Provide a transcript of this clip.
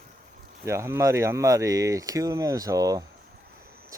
이제 한 마리 한 마리 키우면서.